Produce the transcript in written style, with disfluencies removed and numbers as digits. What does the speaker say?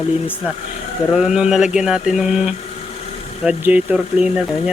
Malinis na. Pero nung nalagyan natin ng radiator cleaner,